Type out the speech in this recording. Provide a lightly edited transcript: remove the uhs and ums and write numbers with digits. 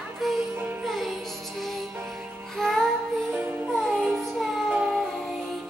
Happy birthday, happy birthday.